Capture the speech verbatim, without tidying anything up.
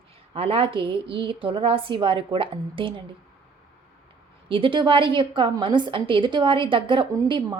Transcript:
అలాగే ఈ తులరాశి వారు కూడా అంతేనండి. ఎదుటివారి యొక్క మనసు అంటే ఎదుటివారి దగ్గర ఉండి.